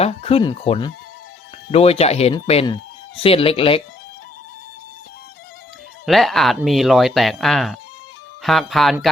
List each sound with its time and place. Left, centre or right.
0.0 s speech: left
6.1 s speech: centre